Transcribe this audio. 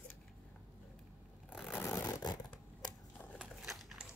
(no speech)